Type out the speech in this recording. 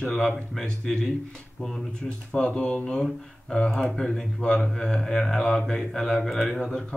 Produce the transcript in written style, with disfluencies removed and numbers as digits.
Əlavə etmək istəyirik. Bunun üçün istifadə olunur. Hyperlink var, yəni əlaqələr yaradır.